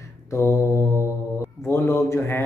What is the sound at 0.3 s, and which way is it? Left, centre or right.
Mantra, left.